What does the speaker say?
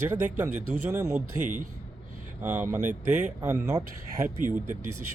যেটা দেখলাম যে দুজনের মধ্যেই মানে they are not happy with the decision.